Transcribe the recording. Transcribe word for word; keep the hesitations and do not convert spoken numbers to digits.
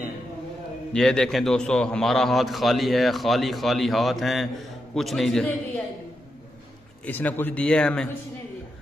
ये देखें दोस्तों, हमारा हाथ खाली है, खाली खाली हाथ हैं, कुछ नहीं दे। इसने कुछ दिया है हमें?